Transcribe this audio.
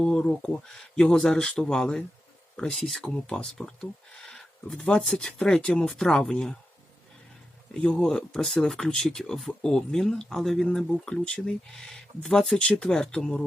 Року його заарештували російському паспорту. В 23-му в травні його просили включити в обмін, але він не був включений. В 24-му.